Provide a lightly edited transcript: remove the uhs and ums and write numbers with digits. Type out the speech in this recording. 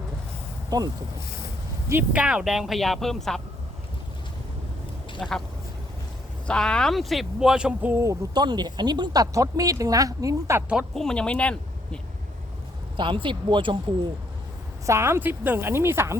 ต้นสูง29แดงพญาเพิ่มทรัพย์ นะครับ30บัวชมพูดูต้นดิอันนี้เพิ่งตัดทดมีดหนึ่งนะนี่เพิ่งตัดทดพุ่มมันยังไม่แน่นเนี่ย30บัวชมพู31อันนี้มี3